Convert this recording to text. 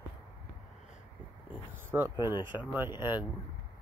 It's not finished. I might add.